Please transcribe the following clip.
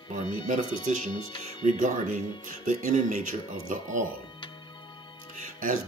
Metaphysicians regarding the inner nature of the all. As